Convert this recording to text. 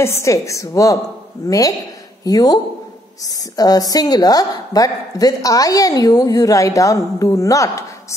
Mistakes. Verb make, you singular, but with I and you, you write down do not.